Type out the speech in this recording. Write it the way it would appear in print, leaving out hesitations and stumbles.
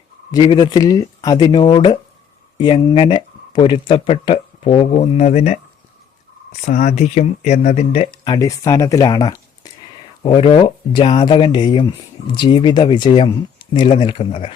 ജീവിതത്തിൽ അതിനോട് എങ്ങനെ പൊരുത്തപ്പെട്ട് പോകുന്നതിന് സാധിക്കും എന്നതിന്റെ അടിസ്ഥാനത്തിലാണ് ഓരോ ജാതകന്റെയും ജീവിത വിജയം നിലനിൽക്കുന്നത്.